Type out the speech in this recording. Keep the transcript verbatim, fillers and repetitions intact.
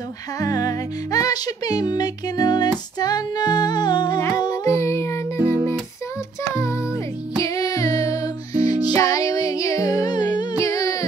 So high, I should be making a list, I know. But I'ma be under the mistletoe with you, shawty, with you, with you.